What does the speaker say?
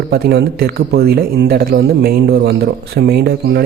பார்த்தீங்கன்னா வந்து தெற்கு பகுதியில் இந்த இடத்துல வந்து மெயின் டோர் வந்துடும். ஸோ மெயின் டோருக்கு முன்னாடி.